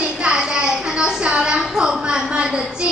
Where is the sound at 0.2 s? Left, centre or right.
Centre.